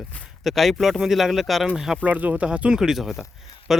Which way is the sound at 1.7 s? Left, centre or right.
Centre.